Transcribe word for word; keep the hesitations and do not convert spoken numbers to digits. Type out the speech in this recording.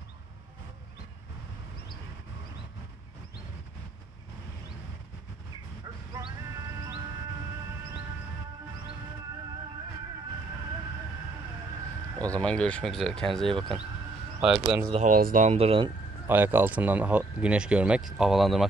O zaman görüşmek üzere. Kendinize iyi bakın. Ayaklarınızı da havalandırın. Ayak altından güneş görmek, havalandırmak.